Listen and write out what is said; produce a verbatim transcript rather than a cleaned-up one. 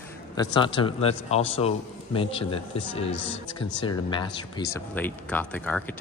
Let's not to, let's also mention that this is it's considered a masterpiece of late Gothic architecture.